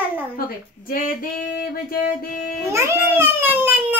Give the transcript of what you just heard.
Okay. Jai Dev Jai Dev.